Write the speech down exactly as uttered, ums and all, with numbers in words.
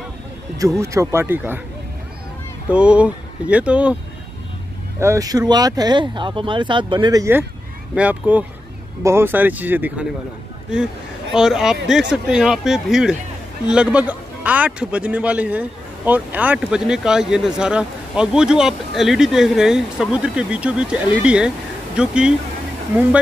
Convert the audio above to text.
जुहू चौपाटी का। तो ये तो शुरुआत है, आप हमारे साथ बने रहिए, मैं आपको बहुत सारी चीज़ें दिखाने वाला हूँ। और आप देख सकते हैं यहाँ पे भीड़ लगभग आठ बजने वाले हैं और आठ बजने का ये नज़ारा। और वो जो आप L E D देख रहे हैं, समुद्र के बीचों बीच L E D है, जो कि मुंबई।